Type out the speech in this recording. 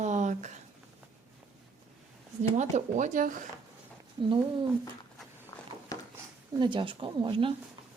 Так. Знімати одяг, ну, не тяжко, можна.